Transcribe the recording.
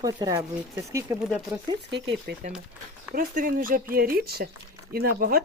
Потребується. Скільки буде просити, скільки й питиме. Просто він вже п'є рідше і набагато.